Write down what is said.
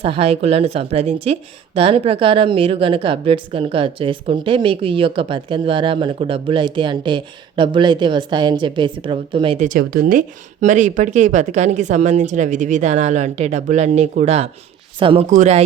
సహాయకులను సంప్రదించి దాని ప్రకారం మీరు కనుక అప్డేట్స్ కనుక చేసుకుంటే మీకు ఈ యొక్క పథకం ద్వారా మనకు డబ్బులు అయితే వస్తాయని చెప్పేసి ప్రభుత్వం అయితే చెబుతుంది. మరి ఇప్పటికే ఈ పథకానికి సంబంధించిన విధి విధానాలు అంటే డబ్బులన్నీ కూడా సమకూరాయి.